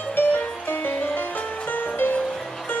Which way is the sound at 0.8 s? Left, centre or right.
Left.